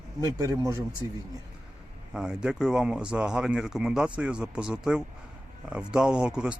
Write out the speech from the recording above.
Ми переможемо в цій війні. Дякую вам за гарні рекомендації, за позитив, вдалого користування.